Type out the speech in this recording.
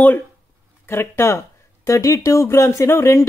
Mole கரெக்டா? 32 grams. ஏன்னா ரெண்டு.